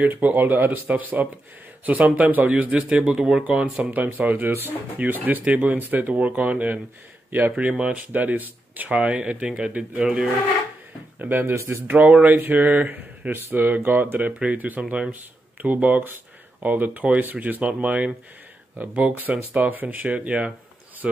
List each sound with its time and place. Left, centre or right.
0.0 s speech: right
11.1 s speech: right
11.9 s speech: centre